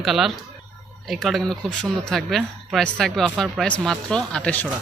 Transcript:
Colour, এই কালারটা কিন্তু খুব সুন্দর থাকবে। প্রাইস থাকবে অফার প্রাইস মাত্র 2800 টাকা।